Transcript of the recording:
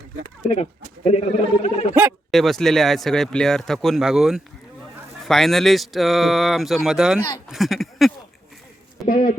ते बसलेले आहेत सगळे प्लेयर थकून भागून. फायनलिस्ट आमचं मदन.